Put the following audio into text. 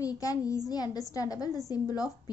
We can easily understandable the symbol of P.